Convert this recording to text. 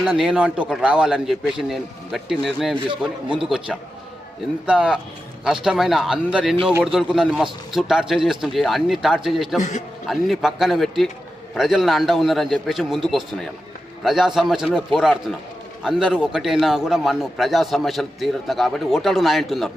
నేను అంటూ ఒకటి రావాలని చెప్పేసి నేను గట్టి నిర్ణయం తీసుకొని ముందుకొచ్చా. ఎంత కష్టమైన అందరు ఎన్నో ఒడిదొడుకు నన్ను మస్తు టార్చర్ చేస్తుంటే అన్ని టార్చర్ చేసినాం, అన్ని పక్కన పెట్టి ప్రజలను అండ ఉన్నారని చెప్పేసి ముందుకు వస్తున్నాయి. అలా ప్రజా సమస్యల మీద పోరాడుతున్నాం. అందరూ ఒకటైనా కూడా మనం ప్రజా సమస్యలు తీరుతాం కాబట్టి ఓటర్లు నాయంటున్నారు.